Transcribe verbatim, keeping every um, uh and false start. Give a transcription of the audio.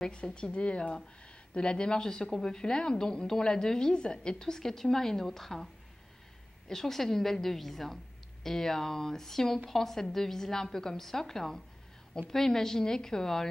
Avec cette idée de la démarche du Secours populaire, dont, dont la devise est tout ce qui est humain est nôtre. Et je trouve que c'est une belle devise. Et euh, si on prend cette devise-là un peu comme socle, on peut imaginer que